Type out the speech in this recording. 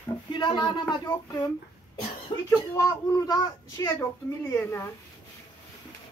Hilal anama döktüm. İki kova unu da şeye döktüm, miliyene.